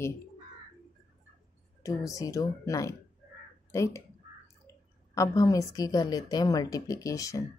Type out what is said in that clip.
209, right. अब हम इसकी कर लेते हैं मल्टीप्लिकेशन।